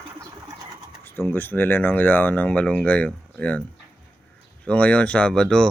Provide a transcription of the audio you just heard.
Gustong gusto nila ng dahon ng malunggay. Oh. Ayan. So ngayon, Sabado.